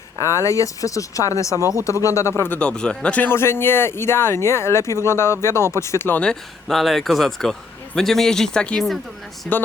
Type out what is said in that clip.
Ale jest przez to, że czarny samochód, to wygląda naprawdę dobrze. Znaczy może nie idealnie, lepiej wygląda, wiadomo, podświetlony, no ale kozacko. Będziemy jeździć takim Jestem dumna z siebie. Do.